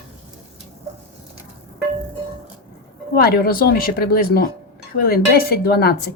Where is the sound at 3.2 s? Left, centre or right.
Left.